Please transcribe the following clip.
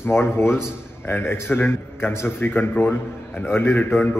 Small holes and excellent cancer-free control and early return to